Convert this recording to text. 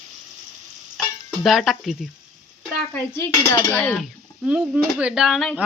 डाळ टाक किती. टाकायची की दादा? काय? मूग मूग आहे, डाळ नाही.